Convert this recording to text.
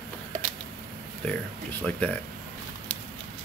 There, just like that.